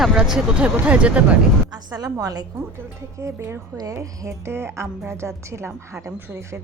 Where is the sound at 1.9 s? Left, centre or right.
Right.